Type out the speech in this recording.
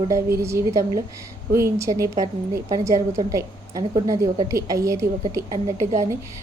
కూడా వీరి జీవితంలో ఊహించని పని జరుగుతుంటాయి. అనుకున్నది ఒకటి, అయ్యేది ఒకటి అన్నట్టుగానే.